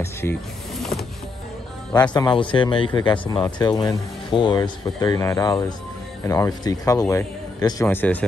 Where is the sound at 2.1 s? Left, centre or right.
Centre.